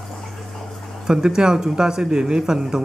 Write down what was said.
Phần tiếp theo chúng ta sẽ đến với phần thống.